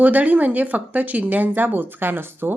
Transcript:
गोधडी म्हणजे फक्त चिंध्यांचा बोचका नसतो.